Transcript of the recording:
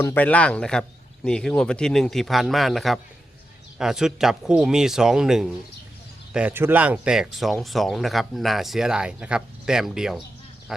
นไปล่างนะครับ นี่คืองวดวันที่1ที่ผ่านมานะครับ ชุดจับคู่มี 2 1 แต่ชุดล่างแตก 2 2 นะครับน่าเสียดายนะครับ แต้มเดียว